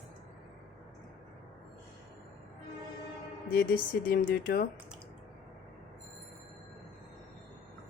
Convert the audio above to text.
দিয়ে দিচ্ছি ডিম দুটো।